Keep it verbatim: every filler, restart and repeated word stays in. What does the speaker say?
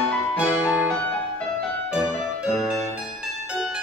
(no speech)